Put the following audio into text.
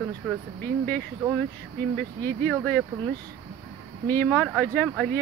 Burası 1513-1507 yılda yapılmış. Mimar Acem Ali.